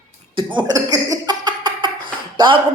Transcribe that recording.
टाकून.